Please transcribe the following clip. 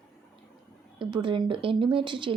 ఇప్పుడు 2 ఎండుమిర్చి.